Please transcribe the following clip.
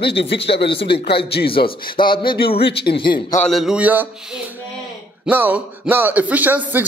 The victory that we received in Christ Jesus, that have made you rich in him. Hallelujah. Amen. Now Ephesians 6.